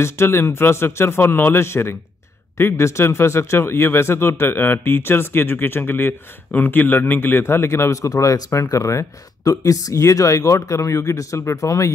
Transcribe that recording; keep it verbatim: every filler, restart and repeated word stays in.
Digital infrastructure for knowledge sharing, ठीक। Digital infrastructure ये वैसे तो टीचर्स की एजुकेशन के लिए, उनकी लर्निंग के लिए था, लेकिन अब इसको थोड़ा एक्सपेंड कर रहे हैं। तो इस ये जो I got Karmayogi digital platform है।